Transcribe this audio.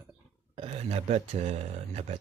نبات.